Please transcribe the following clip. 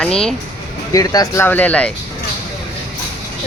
आणि 1.5 तास लावलेला आहे.